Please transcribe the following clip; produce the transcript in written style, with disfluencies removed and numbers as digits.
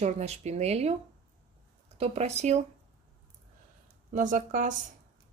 Черной шпинелью, кто просил на заказ.